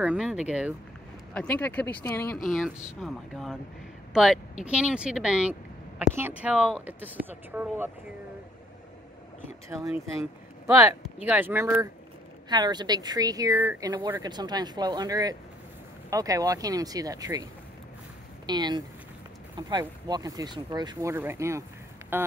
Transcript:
A minute ago. I think I could be standing in ants. Oh my God. But you can't even see the bank. I can't tell if this is a turtle up here. Can't tell anything. But you guys remember how there was a big tree here and the water could sometimes flow under it? Okay, well, I can't even see that tree. And I'm probably walking through some gross water right now.